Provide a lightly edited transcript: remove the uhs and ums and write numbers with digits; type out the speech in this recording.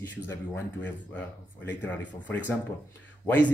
Issues that we want to have for electoral reform. For example, why is